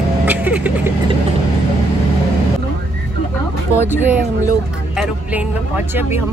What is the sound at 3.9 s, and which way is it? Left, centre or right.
Speech, centre.